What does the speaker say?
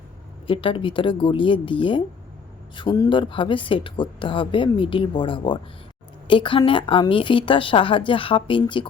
এটার ভিতরে গলিয়ে দিয়ে সুন্দরভাবে সেট করতে হবে মিডিল বরাবর। এখানে আমি ফিতার সাহায্যে হাফ ইঞ্চি।